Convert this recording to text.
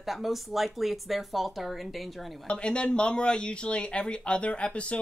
That most likely it's their fault are in danger anyway. And then Mumm-Ra usually every other episode.